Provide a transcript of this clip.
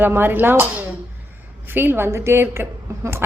மாதிரிலாம் ஒரு ஃபீல் வந்துட்டே இருக்கு.